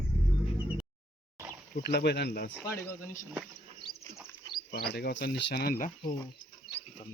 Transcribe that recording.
कुठला बैल आणला आज? पाडेगावचा निशाण. पाडेगावचा निशाण आणला. हो.